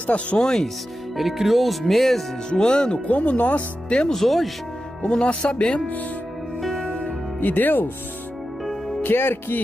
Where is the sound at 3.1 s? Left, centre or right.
Left.